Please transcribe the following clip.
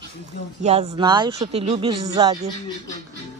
Я знаю, что ты любишь сзади.